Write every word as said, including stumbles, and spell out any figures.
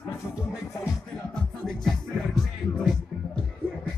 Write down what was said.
La Gioconda in salotto e la tazza del cesso in argento.